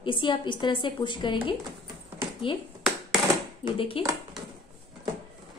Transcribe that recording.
इसे आप इस तरह से पुश करेंगे, ये देखिए।